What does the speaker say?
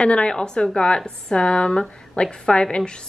And then I also got some like 5-inch